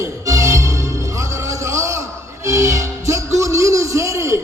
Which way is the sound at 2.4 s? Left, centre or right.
Right.